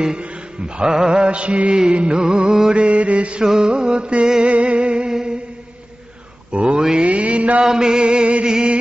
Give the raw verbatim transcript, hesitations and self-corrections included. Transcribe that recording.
ভাসি নূরের স্রোতে, ওই নামেরই।